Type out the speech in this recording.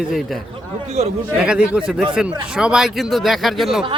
এই যে এটা দেখা দেখি করছে, দেখছেন সবাই কিন্তু দেখার জন্য।